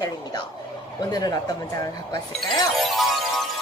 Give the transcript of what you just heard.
켈리입니다. 오늘은 어떤 문장을 갖고 왔을까요?